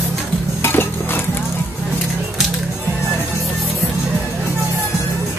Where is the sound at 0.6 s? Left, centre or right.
Left.